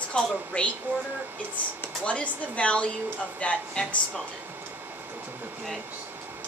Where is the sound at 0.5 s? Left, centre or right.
Left.